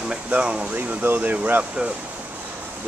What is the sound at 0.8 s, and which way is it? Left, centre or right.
Speech, right.